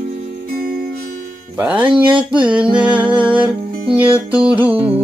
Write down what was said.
Banyak benarnya tuduhan.